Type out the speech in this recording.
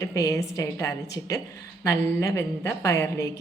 പേസ്റ്റായിട്ട് അരച്ചിട്ട് നല്ല വെന്ത പയറിലേക്ക്.